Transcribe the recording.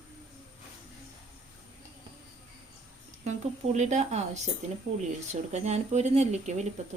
നമുക്ക് പുളിയുടെ ആവശ്യത്തിന് പുളി ഒഴിച്ച് കൊടുക്കാം. ഞാനിപ്പോൾ ഒരു നെല്ലിക്ക വലിപ്പത്തിൽ.